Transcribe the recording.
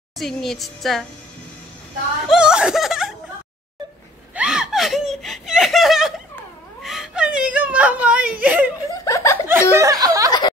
수 있니, 진짜. 아니, 이거 봐봐, 이게.